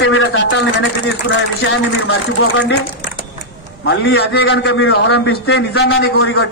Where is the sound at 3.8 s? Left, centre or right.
Left.